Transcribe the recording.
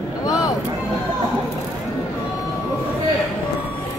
Wow.